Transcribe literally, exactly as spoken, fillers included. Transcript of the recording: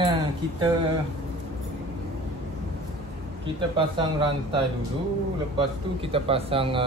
Kita kita pasang rantai dulu, lepas tu kita pasang.